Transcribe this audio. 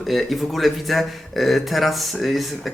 I w ogóle widzę, teraz jest.